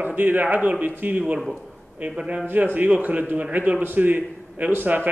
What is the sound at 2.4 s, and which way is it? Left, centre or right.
A man's voice, right.